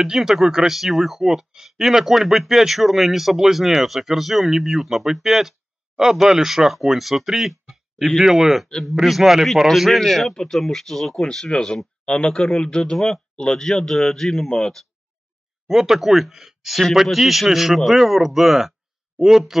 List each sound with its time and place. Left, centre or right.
0.0 s speech: centre
15.6 s speech: centre